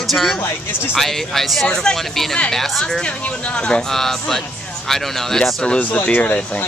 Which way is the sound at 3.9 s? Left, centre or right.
Centre.